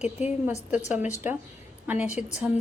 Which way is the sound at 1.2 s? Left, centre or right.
Centre.